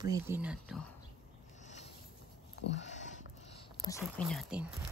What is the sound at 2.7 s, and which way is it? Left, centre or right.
Speech, left.